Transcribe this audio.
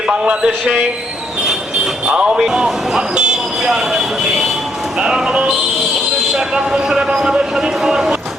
বাংলাদেশে আওয়ামী কারণ হলো 1971 সালে বাংলাদেশ স্বাধীন হওয়ার।